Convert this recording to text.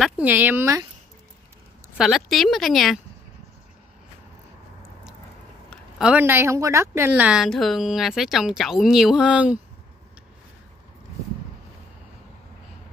Lách nhà em á, xà lách tím á cả nhà. Ở bên đây không có đất nên là thường sẽ trồng chậu nhiều hơn.